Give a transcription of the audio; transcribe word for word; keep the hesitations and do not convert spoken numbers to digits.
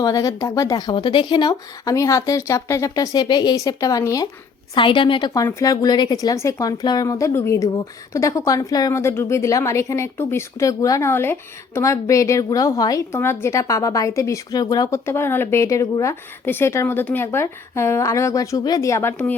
তোমাদেরকে একবার দেখাবো। তো দেখে নাও, আমি হাতের চ্যাপটা চ্যাপটা শেপে এই শেপটা বানিয়ে সাইডে আমি একটা কর্নফ্লাওয়ার গুলে রেখেছিলাম, সেই কর্নফ্লাওয়ারের মধ্যে ডুবিয়ে দেবো। তো দেখো, কর্নফ্লাওয়ারের মধ্যে ডুবিয়ে দিলাম। আর এখানে একটু বিস্কুটের গুঁড়া, না হলে তোমার ব্রেডের গুঁড়াও হয়, তোমরা যেটা পাবা বাড়িতে বিস্কুটের গুঁড়াও করতে পারো, নাহলে ব্রেডের গুঁড়া। তো সেটার মধ্যে তুমি একবার আরও একবার চুবিয়ে দিয়ে আবার তুমি।